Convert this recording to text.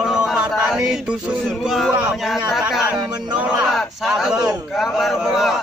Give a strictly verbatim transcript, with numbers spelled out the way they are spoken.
Martani Dusun dua menyatakan menolak. Satu, kabar bahwa.